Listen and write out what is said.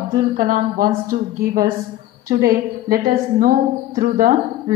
Abdul Kalam wants to give us today, let us know through the